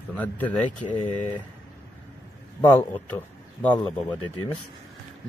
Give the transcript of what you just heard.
Buna direkt bal otu, ballı baba dediğimiz.